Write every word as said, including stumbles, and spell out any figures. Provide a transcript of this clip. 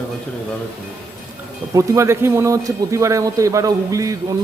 বছর এভাবে করি। প্রতিমা দেখেই মনে হচ্ছে প্রতিবারের মতো এবারও হুগলির অন্য।